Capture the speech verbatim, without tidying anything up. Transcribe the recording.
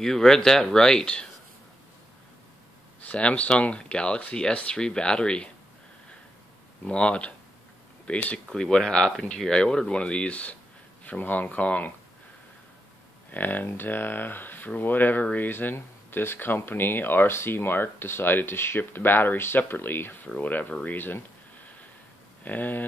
You read that right. Samsung Galaxy S three battery mod. Basically what happened here, I ordered one of these from Hong Kong, and uh, for whatever reason, this company, R C Mark, decided to ship the battery separately for whatever reason. And